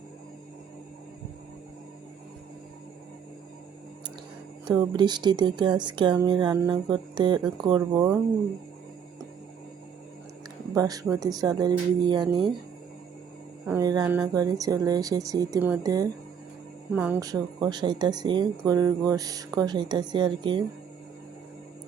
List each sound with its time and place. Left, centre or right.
4.6 s speech: centre
10.8 s speech: centre
13.7 s speech: centre